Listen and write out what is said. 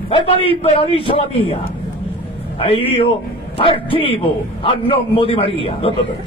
E va libera l'isola mia! E io partivu a nomu di Maria.